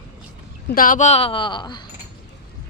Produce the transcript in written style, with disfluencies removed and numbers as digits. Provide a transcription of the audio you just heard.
দাবা।